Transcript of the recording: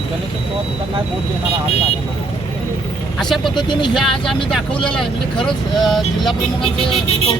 गणेशोत्सवात सुद्धा काय बोध देणार आहात का? अशा पद्धतीने हे आज आम्ही दाखवलेलं आहे. म्हणजे खरंच जिल्हा प्रमुखांचं.